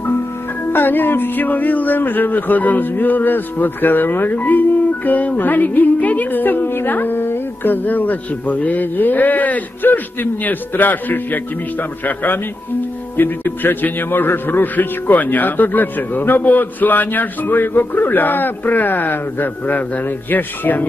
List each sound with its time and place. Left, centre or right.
0.7 s speech: left